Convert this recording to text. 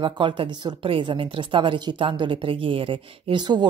Colta di sorpresa mentre stava recitando le preghiere e il suo